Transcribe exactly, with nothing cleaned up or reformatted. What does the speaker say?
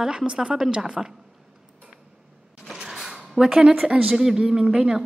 مصطفى بن جعفر. وكانت الجريبي من بين.